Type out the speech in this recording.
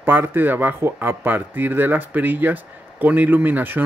Parte de abajo a partir de las perillas con iluminación.